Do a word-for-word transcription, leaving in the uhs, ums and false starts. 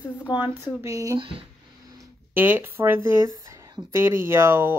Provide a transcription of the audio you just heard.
This is going to be it for this video.